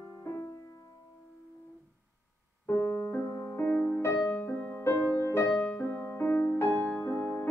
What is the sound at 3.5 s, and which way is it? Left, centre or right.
Music, left.